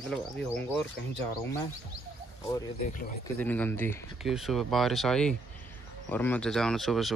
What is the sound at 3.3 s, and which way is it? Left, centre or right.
Speech, centre.